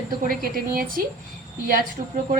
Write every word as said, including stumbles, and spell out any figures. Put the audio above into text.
সেদ্ধ করে কেটে নিয়েছি, পেঁয়াজ টুকরো করে।